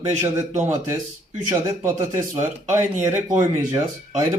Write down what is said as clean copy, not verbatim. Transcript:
5 adet domates, 3 adet patates var. Aynı yere koymayacağız. Ayrı